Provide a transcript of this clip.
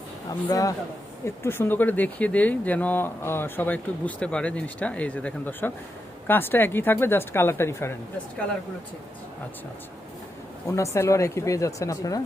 আমরা একটু সুন্দর করে দেখিয়ে দেই যেন সবাই একটু বুঝতে পারে জিনিসটা। এই যে দেখেন দর্শক, কাজটা একই থাকবে, জাস্ট কালারটা ডিফারেন্ট। জাস্ট কালারগুলো চেঞ্জ। আচ্ছা আচ্ছা, ওনার সালোয়ার একই পেয়ে যাচ্ছেন আপনারা।